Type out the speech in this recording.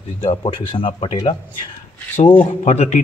This is the upward fixation of patella. So for the